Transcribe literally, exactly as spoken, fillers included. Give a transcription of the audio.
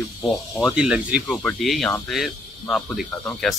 बहुत ही luxury property है। यहाँ पे मैं आपको दिखाता हूँ कैसे।